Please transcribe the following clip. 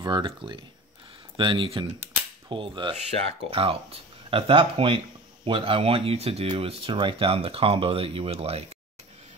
vertically. Then you can pull the shackle out. At that point, what I want you to do is to write down the combo that you would like.